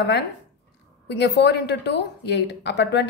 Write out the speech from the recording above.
7, இங்கே 4 இன்ட்டு 2 8. அப்போ 20.